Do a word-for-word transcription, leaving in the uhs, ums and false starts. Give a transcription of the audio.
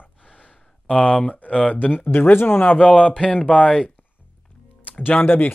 Um, uh, the, the original novella penned by John W.